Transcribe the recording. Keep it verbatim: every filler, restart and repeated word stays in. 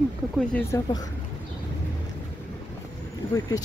Какой здесь запах выпечки.